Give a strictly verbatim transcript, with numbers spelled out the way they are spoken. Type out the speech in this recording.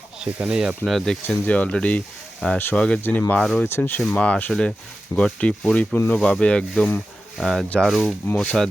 সেখানেই আপনারা দেখছেন যে অলরেডি সোহাগের যিনি মা রয়েছেন, সে মা আসলে ঘরটি পরিপূর্ণভাবে একদম ঝাড়ু মোছা।